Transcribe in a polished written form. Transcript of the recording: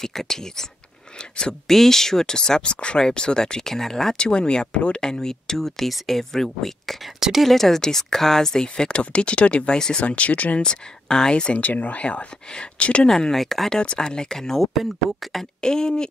Difficulties. So be sure to subscribe so that we can alert you when we upload, and we do this every week. Today, let us discuss the effect of digital devices on children's eyes and general health. Children, unlike adults, are like an open book, and any